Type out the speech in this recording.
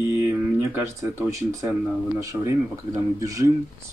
И мне кажется, это очень ценно в наше время, когда мы бежим.